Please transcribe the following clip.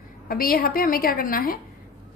अभी यहाँ पे हमें क्या करना है?